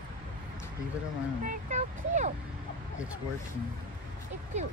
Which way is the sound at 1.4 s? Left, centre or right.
Right.